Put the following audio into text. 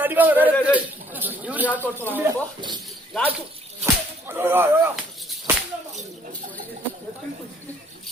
அடிவாங்க. யார் சொன்னாங்க? யாருக்கு? ஐயோ, ஐயோ.